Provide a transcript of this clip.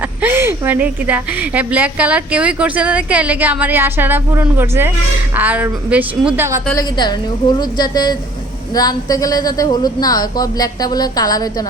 মানে কিটা black colour কেউই করছে না দেখে লেগে আমার এই আশাটা পূরণ করছে। আর বেশ মুদ্রা কথা লেগে দাঁড়ানি হলুদ যাতে রাঁধতে গেলে যাতে হলুদ না হয়, ব্ল্যাকটা বলে কালার হইতো না।